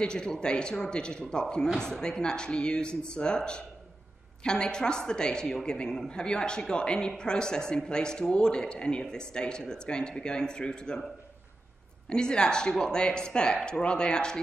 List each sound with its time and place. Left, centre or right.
0.0 s speech: centre
12.1 s speech: centre